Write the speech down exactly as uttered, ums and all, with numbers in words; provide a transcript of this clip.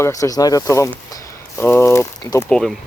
Jak coś znajdę, to wam e, dopowiem.